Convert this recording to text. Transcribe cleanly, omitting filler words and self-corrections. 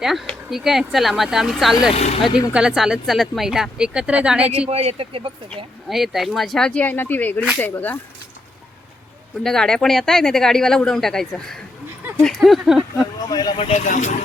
त्या ठीक आहे, चला मग आता आम्ही चाललोय हळदी कुंकाला चालत चालत. महिला एकत्र जाण्याची येतात ते बघ सगळ्या. येत आहेत. मजा जी आहे ना ती वेगळीच आहे बघा. पुन्हा गाड्या पण येत आहेत, नाही तर गाडीवाला उडवून टाकायचं. महिला मंडळ.